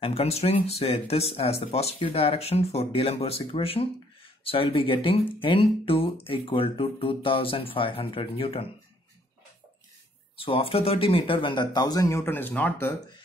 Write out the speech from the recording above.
I'm considering say this as the positive direction for D'Alembert's equation. So I will be getting N2 equal to 2500 Newton. So after 30 meter, when the 1000 Newton is not there,